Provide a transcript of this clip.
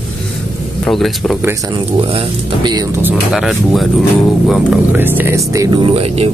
Progres-progresan gua, tapi untuk sementara dua dulu, gua progres CST dulu aja.